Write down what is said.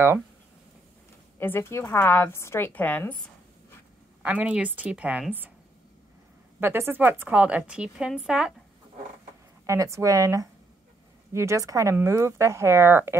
Is if you have straight pins, I'm going to use T-pins, but this is what's called a T-pin set. And it's when you just kind of move the hair.